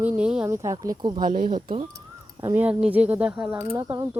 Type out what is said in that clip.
আমি নেই, আমি থাকলে খুব ভালোই হতো। আমি আর নিজেকে দেখালাম না, কারণ।